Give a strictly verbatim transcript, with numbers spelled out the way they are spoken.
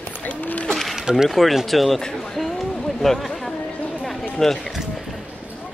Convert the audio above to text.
I'm recording too, look. Who would Look. not have, who would not take Look.